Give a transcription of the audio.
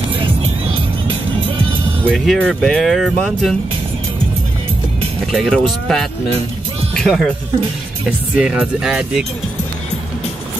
We're here, Bear Mountain. Avec la grosse patte, man. Carl. Est-ce que rendu addict?